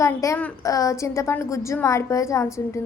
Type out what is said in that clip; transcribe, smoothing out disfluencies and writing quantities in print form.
అంటే చింతపండు గుజ్జు మాడిపోయే ఛాన్స్ ఉంటుంది.